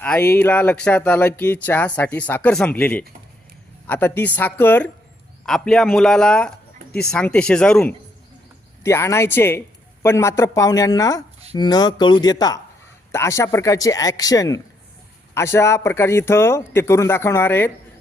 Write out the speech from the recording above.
आईला लक्षात आलं की चहासाठी साखर संपलेली आहे. आता ती साखर आपल्या मुलाला ती सांगते शेजारून, ती आणायचे, पण मात्र पाहुण्यांना न कळू देता. तर अशा प्रकारची ॲक्शन अशा प्रकारे इथं ते करून दाखवणार आहेत.